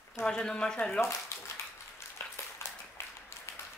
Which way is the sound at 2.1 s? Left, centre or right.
Left.